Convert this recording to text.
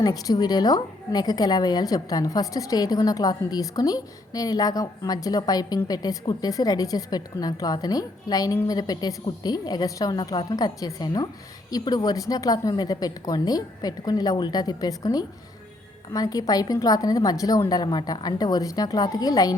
Next వీడియోలో నెక్కి ఎలా వేయాలో చెప్తాను. ఫస్ట్ స్ట్రైట్గా ఉన్న క్లాత్ని తీసుకుని నేను ఇలాగ మధ్యలో పైపింగ్ పెట్టేసి కుట్టేసి రెడీ చేసి పెట్టుకున్నాను. క్లాత్ని లైనింగ్ మీద పెట్టేసి కుట్టి ఎగస్ట్రా ఉన్న క్లాత్ని కట్ చేశాను. ఇప్పుడు ఒరిజినల్ క్లాత్ మీద పెట్టుకోండి. పెట్టుకుని ఇలా ఉల్టా తిప్పేసుకుని మనకి పైపింగ్ క్లాత్ అనేది మధ్యలో ఉండాలన్నమాట. అంటే ఒరిజినల్ క్లాత్కి లైనింగ్.